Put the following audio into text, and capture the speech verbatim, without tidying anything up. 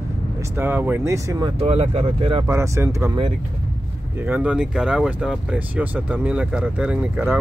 Estaba buenísima toda la carretera para Centroamérica. Llegando a Nicaragua estaba preciosa también la carretera en Nicaragua.